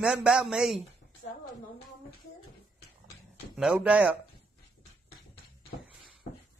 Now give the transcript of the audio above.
Nothing about me. So I love my mama too. No doubt.